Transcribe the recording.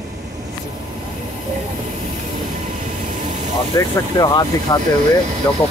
आप देख सकते हो हाथ दिखाते हुए लोको।